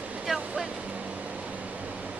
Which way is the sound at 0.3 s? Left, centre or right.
Centre.